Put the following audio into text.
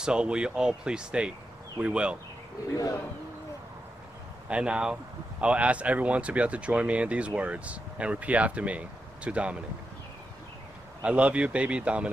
So will you all please state, we will. We will. And now, I'll ask everyone to be able to join me in these words and repeat after me to Dominic. I love you, baby Dominic.